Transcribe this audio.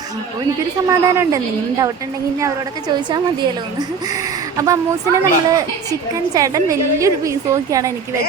അപ്പോൾ എനിക്കൊരു സമാധാനമുണ്ട്, എന്തെങ്കിലും ഡൗട്ട് ഉണ്ടെങ്കിൽ ഇനി അവരോടൊക്കെ ചോദിച്ചാൽ മതിയല്ലോ എന്ന്. അപ്പോൾ അമ്മൂസിനെ നമ്മൾ ചിക്കൻ ചേട്ടൻ വലിയൊരു പീസ് നോക്കിയാണ് എനിക്ക്.